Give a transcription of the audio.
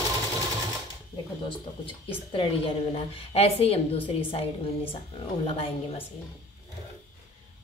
देखो दोस्तों कुछ इस तरह डिजाइन बना। ऐसे ही हम दूसरी साइड में निशान वो लगाएंगे मशीन।